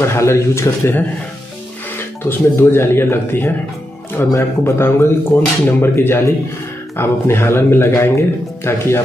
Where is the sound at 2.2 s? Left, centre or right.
Left.